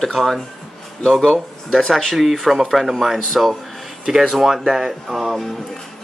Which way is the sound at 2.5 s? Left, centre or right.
Centre.